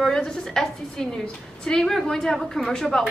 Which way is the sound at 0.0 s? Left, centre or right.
Centre.